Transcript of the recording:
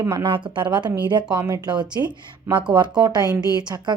నాకు తర్వాత మీరే కామెంట్లో వచ్చి మాకు వర్కౌట్ అయింది, చక్కగా.